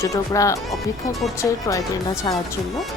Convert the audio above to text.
পর্যটকরা অপেক্ষা করছে টয় ট্রেনটা ছাড়ার জন্য।